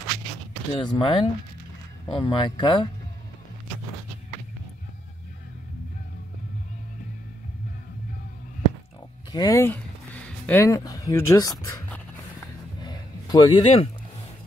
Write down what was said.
Here's mine on my car. Okay, and you just plug it in.